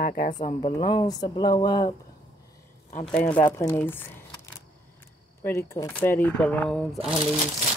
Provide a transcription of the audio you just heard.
I got some balloons to blow up. I'm thinking about putting these pretty confetti balloons on these.